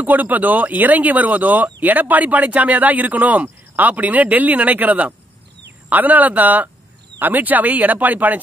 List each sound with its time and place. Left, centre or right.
0.0 s speech: right